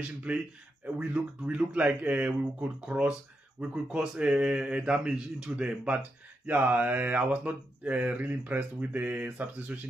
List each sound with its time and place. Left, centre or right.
0.3 s speech: right
6.4 s speech: right